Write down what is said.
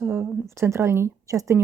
В центральній частині.